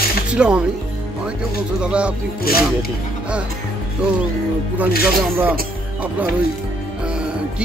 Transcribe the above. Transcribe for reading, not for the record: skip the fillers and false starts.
ছিলাম আমি, অনেকে বলছে দাদা আপনি প্রধান, হ্যাঁ, তো প্রধান হিসাবে আমরা আপনার ওই কি।